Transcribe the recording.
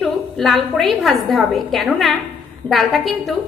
একটু লাল করেই ভাজতে হবে, কেননা ডালটা কিন্তু